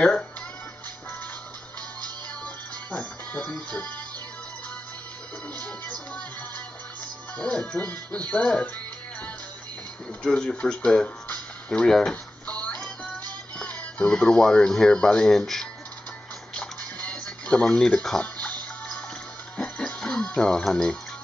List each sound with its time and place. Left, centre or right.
2.4 s music: centre
5.6 s speech: centre
7.3 s speech: centre
10.2 s speech: centre
16.5 s music: centre